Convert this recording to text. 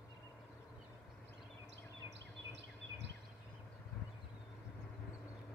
(no speech)